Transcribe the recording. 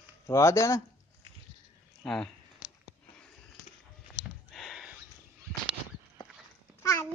रवा देना। हां।